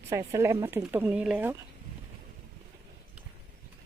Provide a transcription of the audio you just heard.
ใส่สแลมมาถึงตรงนี้แล้ว